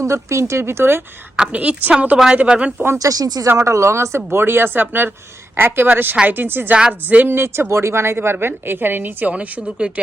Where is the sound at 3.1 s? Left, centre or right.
Right.